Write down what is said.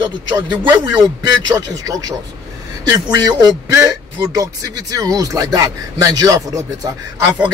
To church, the way we obey church instructions, if we obey productivity rules like that, Nigeria for don better. And forget.